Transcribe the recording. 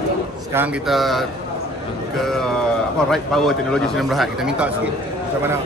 Sekarang kita ke apa, Right Power Technology Sdn Berhad. Kita minta sikit macam mana.